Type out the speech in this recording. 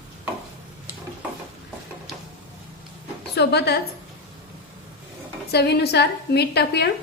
सोबतच चवीनुसार मीठ टाकूया.